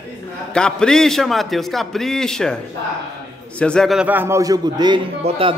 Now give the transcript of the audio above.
Capricha, Matheus, capricha. Seu Zé agora vai armar o jogo dele, botar.